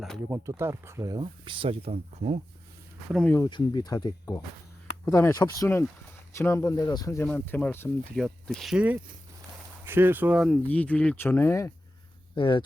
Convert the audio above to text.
이건 또 따로 팔아요. 비싸지도 않고. 그러면 요 준비 다 됐고, 그 다음에 접수는 지난번 내가 선생님한테 말씀드렸듯이 최소한 2주일 전에.